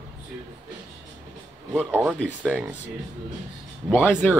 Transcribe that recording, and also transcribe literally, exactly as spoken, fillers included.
What are these things? Why is there